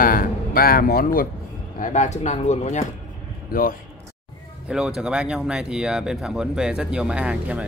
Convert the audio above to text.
Ba món luôn. Đấy, ba chức năng luôn các bác nhá. Rồi. Hello chào các bác nhé. Hôm nay thì bên Phạm Huấn về rất nhiều mã hàng thì em lại.